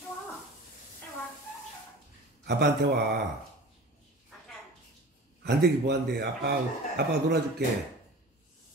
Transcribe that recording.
아빠한테 와. 안 되기 뭐 안 돼. 아빠가 놀아줄게.